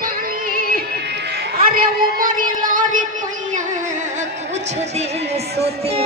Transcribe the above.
अरे उमरी लारी कैया कुछ दिन सोती।